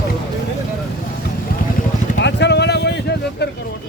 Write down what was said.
પાછળ વાળા હોય છે, જતર કરો.